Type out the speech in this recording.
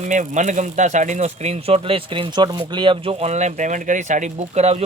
તમે મનગમતા સાડીનો સ્ક્રીનશોટ લઈ સ્ક્રીનશોટ મોકલી આપજો, ઓનલાઈન પેમેન્ટ કરી સાડી બુક કરાવજો.